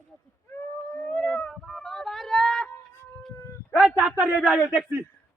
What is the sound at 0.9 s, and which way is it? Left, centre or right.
Cat, centre.